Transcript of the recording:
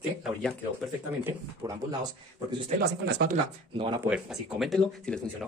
Que la orilla quedó perfectamente por ambos lados, porque si ustedes lo hacen con la espátula no van a poder. Así que coméntenlo si les funcionó.